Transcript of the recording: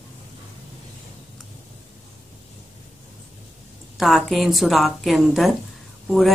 ताकि इन सुराख के अंदर पूरा।